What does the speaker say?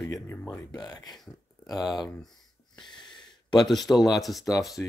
You're getting your money back. But there's still lots of stuff, so